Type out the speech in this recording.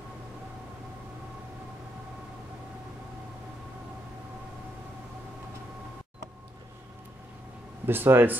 Besides